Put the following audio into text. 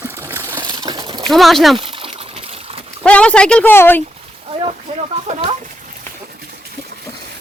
মামা আসলাম। কই আমার সাইকেল কই?